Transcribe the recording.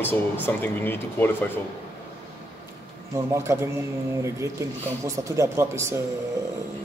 Also something we need to qualify for. Normal că avem un regret pentru că am fost atât de aproape să